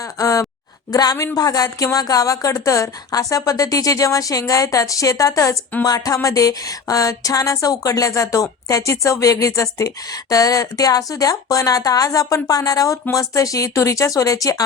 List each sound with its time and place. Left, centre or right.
0.2 s speech: left